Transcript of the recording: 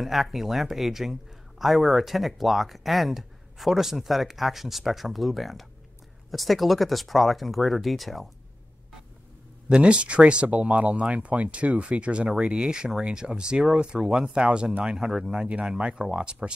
Acne lamp aging, eyewear actinic block, and photosynthetic action spectrum blue band. Let's take a look at this product in greater detail. The NIST Traceable Model 9.2 features an irradiation range of 0 through 1,999 microwatts per